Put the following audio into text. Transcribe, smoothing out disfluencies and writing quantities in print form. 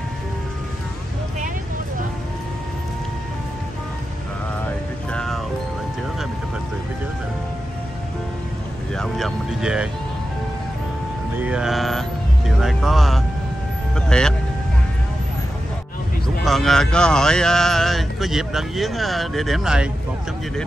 Rồi phía sau, lên trước mình chụp hình từ phía trước rồi. Dạo vòng mình đi về. Đi chiều nay có tiệc. Cũng còn cơ hội có dịp đăng viếng địa điểm này, một trong những địa.